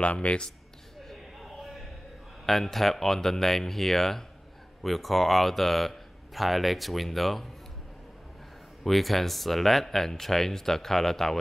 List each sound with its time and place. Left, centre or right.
0.0 s speech: left
1.0 s a sound: centre
2.4 s speech: centre
8.8 s speech: centre